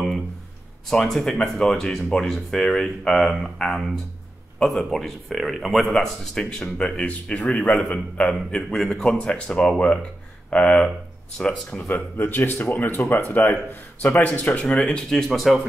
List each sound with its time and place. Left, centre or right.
0.8 s speech: centre
11.9 s speech: left
14.7 s speech: centre